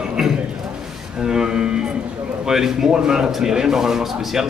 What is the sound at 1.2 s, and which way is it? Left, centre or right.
A man's voice, centre.